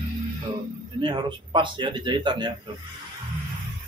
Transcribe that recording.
Tuh, ini harus pas ya di jahitan ya. Tuh.